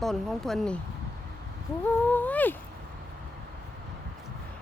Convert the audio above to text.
ต้นของเพิ่นนี่ โอ้ย